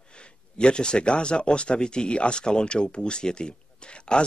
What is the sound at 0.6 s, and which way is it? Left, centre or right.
Speech, left.